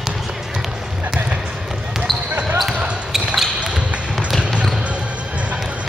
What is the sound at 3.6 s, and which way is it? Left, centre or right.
Basketball bounce, right.